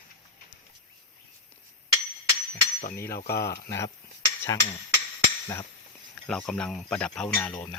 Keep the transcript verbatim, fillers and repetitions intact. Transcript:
ตอนนี้เราก็นะครับช่าง นะครับ เรากำลังประดับพระอุณาโลมนะ